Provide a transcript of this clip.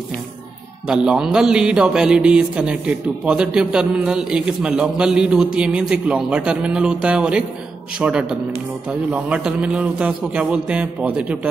हैं। The longer lead of LED is connected to positive terminal. एक इसमें longer lead होती है, मीन्स एक लॉन्गर टर्मिनल होता है और एक शॉर्टर टर्मिनल होता है। जो लॉन्गर टर्मिनल होता है उसको क्या बोलते हैं? पॉजिटिव।